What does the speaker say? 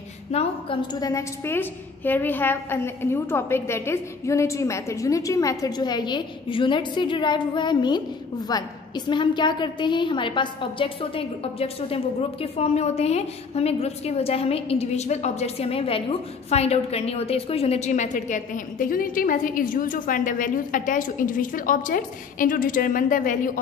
Now comes to the next page. Here we have a new topic, that is unitary method. Unitary method जो है ये unit से derive हुआ है, mean one. इसमें हम क्या करते हैं, हमारे पास ऑब्जेक्ट्स होते हैं वो ग्रुप के फॉर्म में होते हैं। हमें ग्रुप्स के बजाय हमें इंडिविजुअल ऑब्जेक्ट्स की हमें value find out करनी होती है। इसको यूनिटरी मेथड कहते हैं। The unitary method is used to find the values attach to individual objects and to determine the value।